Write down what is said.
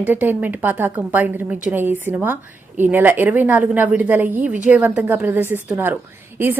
Entertainment పతాకంపై నిర్మించిన ఈ సినిమా ఈ నెల 24న విడుదలయ్యి విజయవంతంగా ప్రదర్శిస్తున్నారు. ఈ